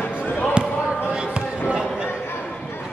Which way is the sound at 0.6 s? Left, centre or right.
Centre.